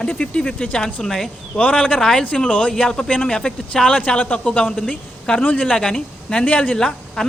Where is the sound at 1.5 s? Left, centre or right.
Left.